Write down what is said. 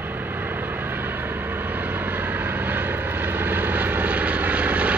(no speech)